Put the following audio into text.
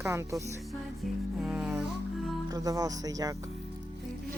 Кантус продавався як.